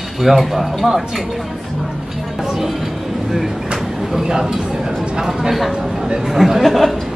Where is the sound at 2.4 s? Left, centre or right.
Centre.